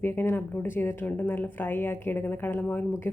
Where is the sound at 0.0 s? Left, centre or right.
Left.